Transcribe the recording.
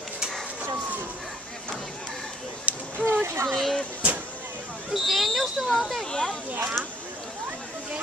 Okay. Is Daniel still out there yet? Yeah.